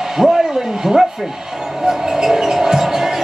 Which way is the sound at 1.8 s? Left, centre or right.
Centre.